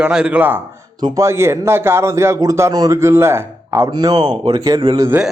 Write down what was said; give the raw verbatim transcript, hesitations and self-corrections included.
வேணால் இருக்கலாம், துப்பாக்கி என்ன காரணத்துக்காக கொடுத்தான்னு ஒன்று இருக்குல்ல அப்படின்னு ஒரு கேள்வி எழுது.